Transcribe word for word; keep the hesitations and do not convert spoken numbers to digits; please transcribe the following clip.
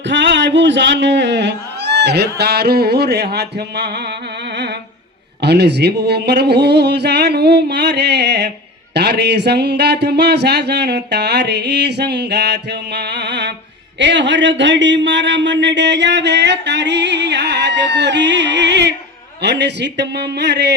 ખાવું જાનું એ તારું રે હાથમાં, અને જીવવું મરવું જાનું મારે તારી સંગાથમાં, સાજણ તારી સંગાથમાં. એ હર ઘડી મારા મનડે આવે તારી યાદ ગોરી, અને શીતમાં મારે.